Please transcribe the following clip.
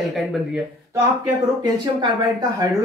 Alkyne बन रही है। तो आप क्या करो, कैल्शियम कार्बाइड का।